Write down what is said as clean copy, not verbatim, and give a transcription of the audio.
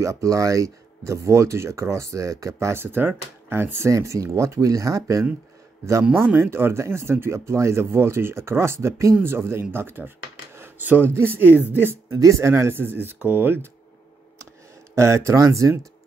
Apply the voltage across the capacitor, and same thing, what will happen the moment or the instant we apply the voltage across the pins of the inductor. So this analysis is called transient.